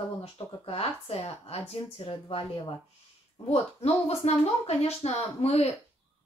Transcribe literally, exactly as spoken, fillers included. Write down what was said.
Того, на что какая акция, один-два лева. Вот, но в основном, конечно, мы